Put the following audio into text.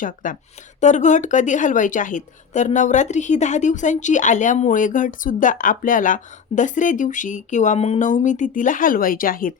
शकता. तर घट कधी हलवायचे आहेत? तर नवरात्री ही 10 दिवसांची आल्यामुळे घटसुद्धा आपल्याला दसऱ्या दिवशी किंवा मग नवमी तिथीला हलवायचे आहेत.